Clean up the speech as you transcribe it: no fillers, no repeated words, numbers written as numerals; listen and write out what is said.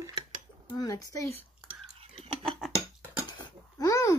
Let's taste.